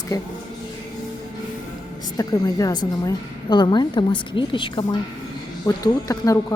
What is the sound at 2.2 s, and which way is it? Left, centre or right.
A woman's voice, centre.